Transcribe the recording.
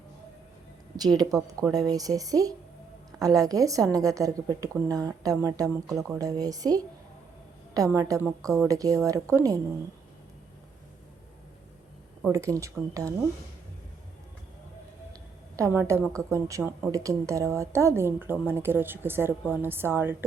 జీడిపప్పు కూడా వేసేసి, అలాగే సన్నగా తరిగి పెట్టుకున్న టమాటా ముక్కలు కూడా వేసి టమాటా ముక్క ఉడికే వరకు నేను ఉడికించుకుంటాను. టమాటా ముక్క కొంచెం ఉడికిన తర్వాత దీంట్లో మనకి రుచికి సరిపోను సాల్ట్.